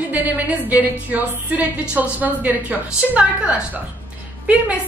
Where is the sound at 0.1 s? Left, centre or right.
Right.